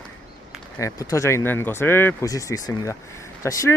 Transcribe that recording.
붙어져 있는 것을 보실 수 있습니다. 자,